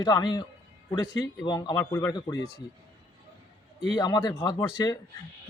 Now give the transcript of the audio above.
এটা আমি করেছি এবং আমার পরিবারকে করিয়েছি। এই আমাদের ভারতবর্ষে।